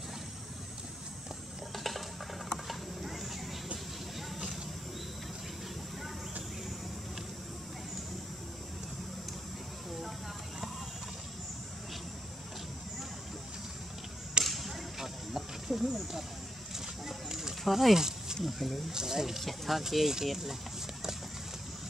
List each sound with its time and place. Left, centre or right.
1.8 s a sound: centre
14.4 s a sound: centre
14.7 s snake: centre
16.7 s a sound: centre
17.6 s speech: centre
17.9 s snake: centre
18.4 s speech: centre
18.9 s speech: centre
19.4 s speech: centre
19.9 s speech: centre